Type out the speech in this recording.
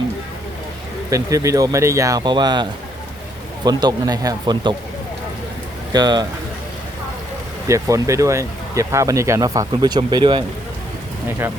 เป็นคลิปวิดีโอไม่ได้ยาวเพราะว่า ฝนตกนะครับ ฝนตก ก็ เปียกฝนไปด้วย เก็บภาพบรรยากาศมาฝากคุณผู้ชมไปด้วย นะครับ